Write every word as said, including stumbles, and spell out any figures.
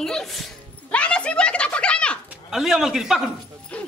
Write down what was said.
ला ना सीबो एकटा पकड़ा ना। अलिया मलकिनी पकड़ू।